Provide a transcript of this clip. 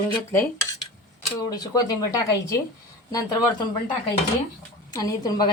घेतलंय. थोडीशी कोथिंबीर टाकायची, नंतर वरतून पण टाकायची. आणि इथून बघा.